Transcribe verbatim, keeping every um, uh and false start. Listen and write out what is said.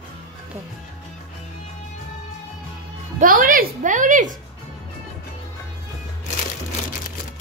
Bonus, bonus.